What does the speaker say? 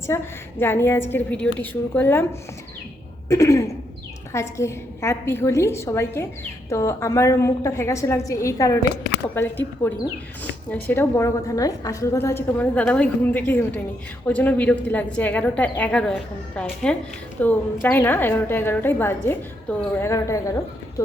জানিয়ে আজকের ভিডিওটি শুরু করলাম। আজকে হ্যাপি হোলি সবাইকে। তো আমার মুখটা ফ্যাকাশে লাগছে এই কারণে কপালে টিপ পরিনি, সেটাও বড় কথা নয়। আসল কথা হচ্ছে তোমাদের দাদাভাই ঘুম থেকেই ওঠেনি, ওই জন্য বিরক্তি লাগছে। 11টা 11 এখন প্রায়, হ্যাঁ তো প্রায় না, 11টা 11টাই বাজে, তো 11টা 11। তো।